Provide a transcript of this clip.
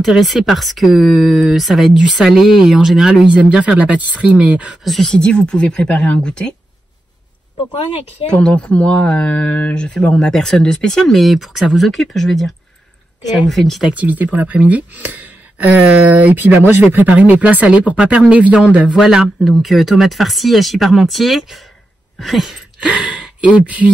Intéressée parce que ça va être du salé et en général, eux, ils aiment bien faire de la pâtisserie, mais ceci dit, vous pouvez préparer un goûter. Pourquoi on a qui? Pendant que moi, je fais... Bon, on n'a personne de spécial, mais pour que ça vous occupe, je veux dire. Ça vous fait une petite activité pour l'après-midi. Et puis, bah, moi, je vais préparer mes plats salés pour pas perdre mes viandes. Voilà. Donc, tomates farcies, hachis parmentier. Et puis...